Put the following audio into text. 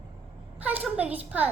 8128.